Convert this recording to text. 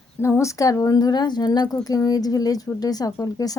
নমস্কার বন্ধুরা, ঝর্ণা cooking with village ফুডে সকলকে।